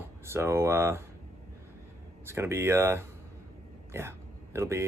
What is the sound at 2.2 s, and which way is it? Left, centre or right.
Speech, centre.